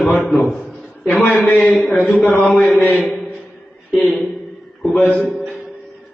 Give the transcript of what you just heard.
ભટ્ટનો, એમાં એમને રજૂ કરવામાં એમને એ ખૂબ જ.